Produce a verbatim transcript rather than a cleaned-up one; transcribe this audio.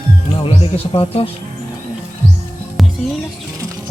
Na, wala di kay sapatos. Sinilas.